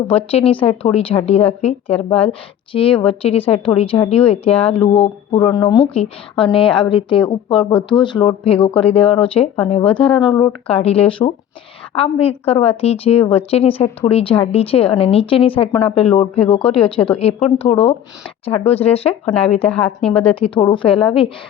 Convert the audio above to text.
વચ્ચેની સાઈડ થોડી જાડી રાખવી. ત્યારબાદ જે વચ્ચેની સાઈડ થોડી જાડી હોય ત્યાં લુવો પૂરણનો મૂકી અને આવી રીતે ઉપર બધો જ લોટ ભેગો કરી દેવાનો છે અને વધારાનો લોટ કાઢી લેશું. આમ રીત કરવાથી જે વચ્ચેની સાઈડ થોડી જાડી છે અને નીચેની સાઈડ પણ આપણે લોટ ભેગો કર્યો છે તો એ પણ થોડો જાડો જ રહેશે. અને આવી રીતે હાથની મદદથી થોડું ફેલાવી.